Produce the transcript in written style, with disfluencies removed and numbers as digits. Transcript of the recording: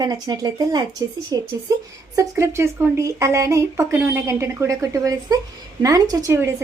నచ్చినట్లయితే లైక్ చేసి, షేర్ చేసి, సబ్స్క్రైబ్ చేసుకోండి. అలానే పక్కన ఉన్న గంటను కూడా కొట్టుబడిస్తే నా నుంచి వచ్చే వీడియోస్.